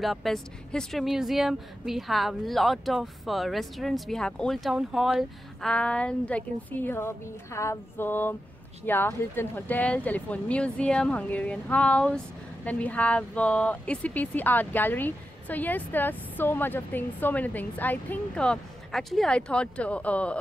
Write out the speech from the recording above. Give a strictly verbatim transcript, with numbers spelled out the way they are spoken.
Budapest History Museum. We have lot of uh, restaurants. We have Old Town Hall, and I can see here we have uh, yeah, Hilton Hotel, Telephone Museum, Hungarian House. Then we have uh, E C P C Art Gallery. So yes, there are so much of things, so many things. I think uh, actually I thought uh, uh,